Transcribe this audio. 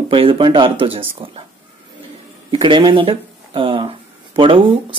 35.6తో చేసుకోవాలి. ఇక్కడ ఏమైందంటే పొడవు